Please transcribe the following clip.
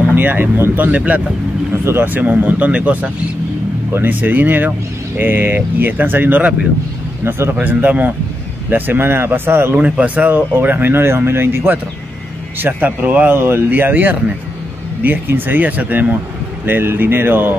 Comunidad es un montón de plata. Nosotros hacemos un montón de cosas con ese dinero y están saliendo rápido. Nosotros presentamos la semana pasada, el lunes pasado, Obras Menores 2024. Ya está aprobado el día viernes. 10, 15 días ya tenemos el dinero.